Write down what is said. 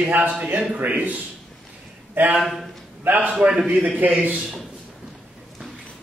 Has to increase, and that's going to be the case.